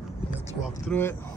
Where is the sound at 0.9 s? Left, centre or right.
Centre.